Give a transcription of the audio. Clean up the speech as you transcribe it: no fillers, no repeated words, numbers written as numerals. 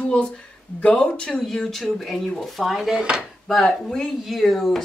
Tools. Go to YouTube and you will find it. But we use